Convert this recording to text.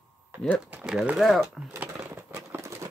Yep, got it out.